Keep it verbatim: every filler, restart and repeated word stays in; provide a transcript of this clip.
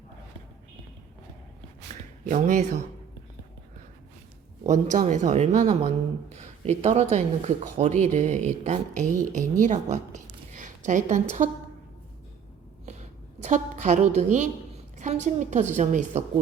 영에서 원점에서 얼마나 멀리 떨어져 있는 그 거리를 일단 에이엔이라고 할게. 자, 일단 첫, 첫 가로등이 삼십 미터 지점에 있었고.